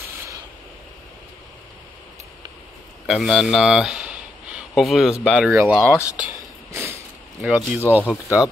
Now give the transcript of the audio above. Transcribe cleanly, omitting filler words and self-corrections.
And then hopefully this battery will last. I got these all hooked up.